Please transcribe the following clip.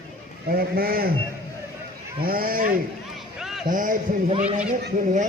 ออกมา ซ้าย ซ้ายพุ่งเข้ามาครับบัวหลว